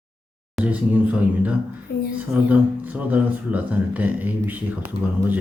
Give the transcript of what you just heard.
신경수학입니다. 안녕하세요. 서로 다른 수를 나타낼 때 A, B, C 값을 구하는 거지.